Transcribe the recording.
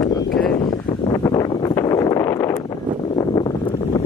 Okay.